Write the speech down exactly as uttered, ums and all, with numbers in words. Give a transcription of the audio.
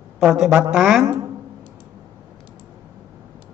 ប្រតិបត្តិតាម។